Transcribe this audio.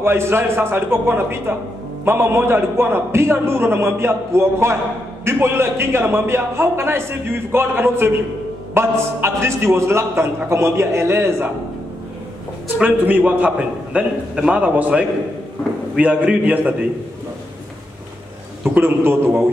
Wa Israeli sasa alipokuwa anapita, mama mmoja alikuwa anapiga nduru anamwambia, "Tuokoe." Ndipo yule king anamwambia, "How can I save you if God cannot save you?" But at least he was reluctant, akamwambia, "Eleza. Explain to me what happened." And then the mother was like, "We agreed yesterday tukule mtoto wa huyu."